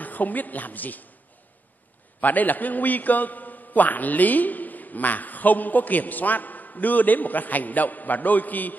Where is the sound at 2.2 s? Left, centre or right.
Left.